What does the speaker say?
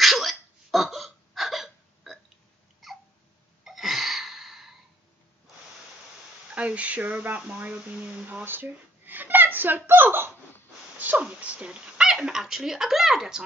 Are you sure about Mario being an imposter? Let's go! Sonic's dead. I am actually glad that